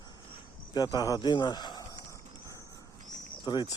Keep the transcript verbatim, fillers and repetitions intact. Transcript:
П'ята година.